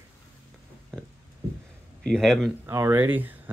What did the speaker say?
If you haven't already,